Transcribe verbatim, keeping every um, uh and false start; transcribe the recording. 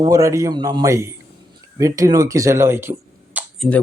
ஒவ்வொரு அடியும் நம்மை வெற்றி நோக்கி செல்ல வைக்கும். இந்த.